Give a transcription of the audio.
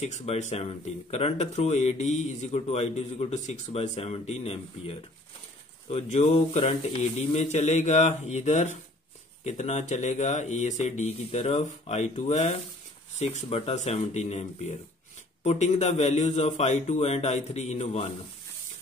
6 by 17. Current through AD is equal to I2 is equal to 6 by 17 ampere. तो जो current AD में चलेगा, इधर कितना चलेगा, ए से डी की तरफ I2 है 6/17 ampere. Putting the values of I2 and I3 in 1.